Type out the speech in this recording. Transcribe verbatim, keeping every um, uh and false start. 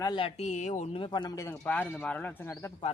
இல்லாட்டி ஒண்ணுமே பண்ண முடியாதுங்க. பாரு, இந்த மரம்லாம் வச்சங்க அடுத்து.